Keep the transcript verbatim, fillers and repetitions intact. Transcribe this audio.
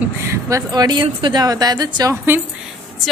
बस ऑडियंस को जा बताया तो चाउमीन।